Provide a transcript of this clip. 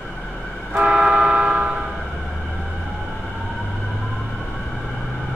(no speech)